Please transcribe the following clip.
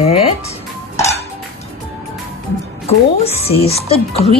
Go, says the green.